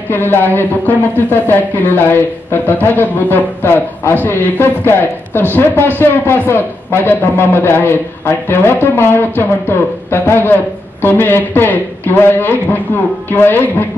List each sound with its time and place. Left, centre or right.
0.1 s speech: left